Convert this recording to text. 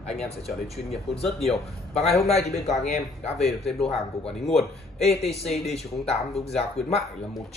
Anh em sẽ trở nên chuyên nghiệp hơn rất nhiều. Và ngày hôm nay thì bên cửa hàng em đã về được thêm lô hàng của quản lý nguồn ETC D-08 với giá khuyến mại là.